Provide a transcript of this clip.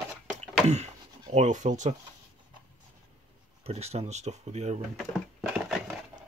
Oil filter, pretty standard stuff with the O-ring.